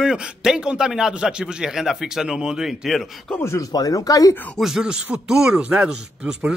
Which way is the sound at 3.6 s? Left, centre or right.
Left.